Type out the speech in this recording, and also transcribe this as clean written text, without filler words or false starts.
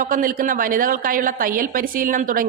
നിൽക്കുന്ന വനിതകൾക്കായുള്ള തയ്യൽ പരിശീലനം തുടങ്ങി.